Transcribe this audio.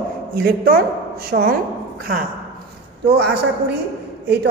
Electron সংখ্যা। তো আশা করি এইটা।